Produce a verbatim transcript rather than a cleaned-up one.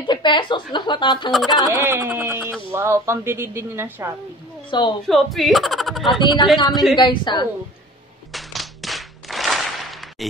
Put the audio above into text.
Pesos na matatanggap. Yay! Wow, pambili din yun ng Shopee. So, Shopee. Hatiin lang namin guys ah. Oo. A